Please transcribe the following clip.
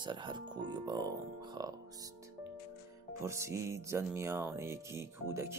سر هر کوی و بام خواست. پرسید زان میانه یکی کودکی.